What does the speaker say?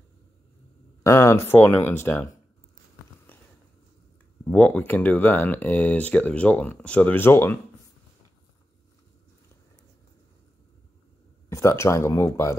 And 4 newtons down. What we can do then is get the resultant. So the resultant, if that triangle moved, by the